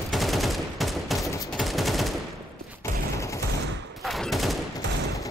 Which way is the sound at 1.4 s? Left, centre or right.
Centre.